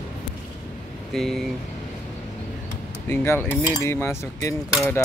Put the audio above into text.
Tinggal ini dimasukin ke